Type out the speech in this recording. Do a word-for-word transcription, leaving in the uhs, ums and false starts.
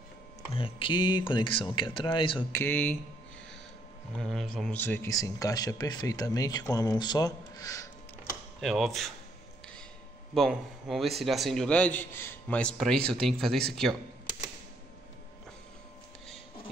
Aqui, conexão aqui atrás, ok. Hum, vamos ver que se encaixa perfeitamente com a mão só. É óbvio. Bom, vamos ver se ele acende o L E D. Mas para isso eu tenho que fazer isso aqui, ó.